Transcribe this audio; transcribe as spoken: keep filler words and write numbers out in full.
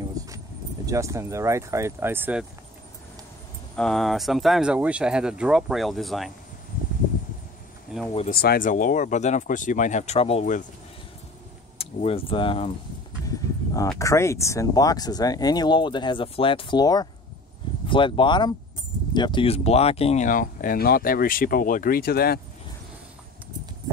He was adjusting the ride height. I said, uh, sometimes I wish I had a drop rail design, you know, where the sides are lower, but then of course you might have trouble with with um, uh, crates and boxes. Any load that has a flat floor, flat bottom, you have to use blocking, you know, and not every shipper will agree to that.